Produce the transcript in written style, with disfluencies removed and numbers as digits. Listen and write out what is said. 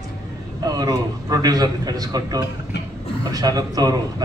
ಅವರು ಪ್ರೊಡ್ಯೂಸರ್ನ ಕಳಿಸ್ಕೊಟ್ಟು, ಶರತ್ ಅವರು.